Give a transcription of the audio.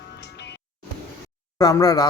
আমরা।